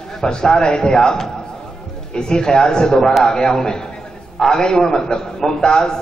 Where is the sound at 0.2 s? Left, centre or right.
Left.